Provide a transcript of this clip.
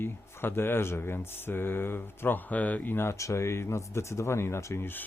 W HDR-ze, więc trochę inaczej, no zdecydowanie inaczej niż